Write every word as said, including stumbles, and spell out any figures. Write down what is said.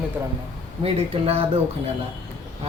मित्रांनो, मेडिकलला, दवाखान्याला.